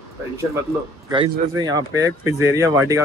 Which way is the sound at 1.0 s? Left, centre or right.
Centre.